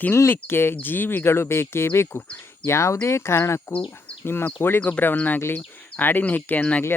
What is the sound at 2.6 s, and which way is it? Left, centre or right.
Speech, left.